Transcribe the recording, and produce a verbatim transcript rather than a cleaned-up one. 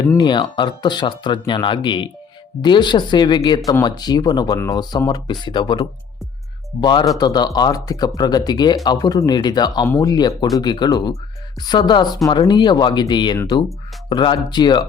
ಗಣ್ಯ ಅರ್ಥಶಾಸ್ತ್ರಜ್ಞನಾಗಿ ದೇಶ ಸೇವೆಗೆ ತಮ್ಮ ಜೀವನವನ್ನು ಸಮರ್ಪಿಸಿದವರು. ಭಾರತದ ಆರ್ಥಿಕ ಪ್ರಗತಿಗೆ ಅವರು ನೀಡಿದ ಅಮೂಲ್ಯ ಕೊಡುಗೆಗಳು ಸದಾ ಸ್ಮರಣೀಯವಾಗಿದೆ ಎಂದು ರಾಜ್ಯ.